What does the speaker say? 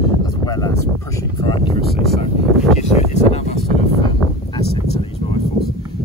as well as pushing for accuracy. So it gives you, it's another sort of asset to these rifles.